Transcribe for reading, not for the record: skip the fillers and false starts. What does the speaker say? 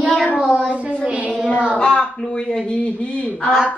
Aklui ahi hi.